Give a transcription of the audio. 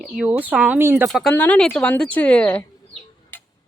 ஐயோ சாமி, இந்த பக்கம் தானே நேற்று வந்துச்சு.